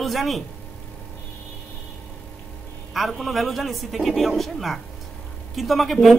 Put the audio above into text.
জানি? আর কোনো ভ্যালু জানি সি থেকে ডি অংশে? না। কিন্তু আমাকে বের